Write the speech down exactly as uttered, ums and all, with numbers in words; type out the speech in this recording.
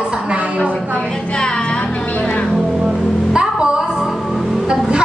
Isang nayon. Tapos, nag